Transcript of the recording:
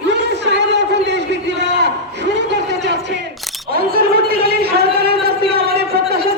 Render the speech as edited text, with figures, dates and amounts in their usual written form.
ইউনূস সাহেব এখন দেশ বিক্রি করা শুরু করতে চাচ্ছেন। অন্তর্বর্তীকালীন সরকারের কাছ থেকে আমাদের প্রত্যাশা।